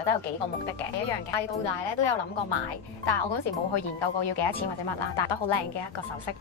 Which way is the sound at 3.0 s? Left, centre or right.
Left.